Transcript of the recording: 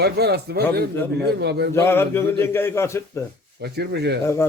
Var var aslı var canım. Tabii canım, Biliyorum haberim var. Cafer Gönül yengeyi kaçırttı. Kaçırmış ya. Evet.